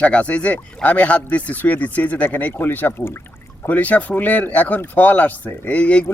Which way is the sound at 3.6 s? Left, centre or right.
Left.